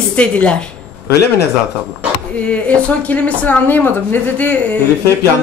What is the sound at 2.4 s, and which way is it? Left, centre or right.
A woman's voice, centre.